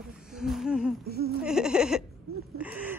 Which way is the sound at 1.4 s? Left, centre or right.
Centre.